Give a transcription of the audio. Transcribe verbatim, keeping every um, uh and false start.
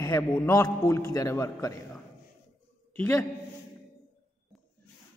है वो north pole की तरह वर्क करेगा, ठीक है।